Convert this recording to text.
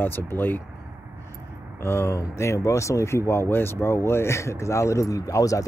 Out to Blake. Damn, bro, so many people out west, bro. What? Because I was out